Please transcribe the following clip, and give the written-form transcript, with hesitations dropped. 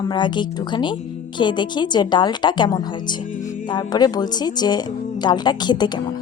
আমরা আগে একটুখানি খেয়ে দেখি যে ডালটা কেমন হয়েছে, তারপরে বলছি যে ডালটা খেতে কেমন।